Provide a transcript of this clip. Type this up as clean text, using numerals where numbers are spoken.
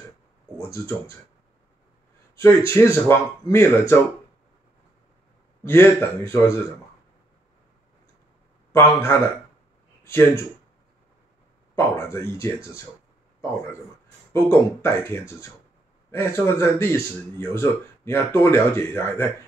国之重臣。所以秦始皇灭了周，也等于说是什么？帮他的先祖报了这一箭之仇，报了什么？不共戴天之仇。哎，这个在历史有时候你要多了解一下。哎。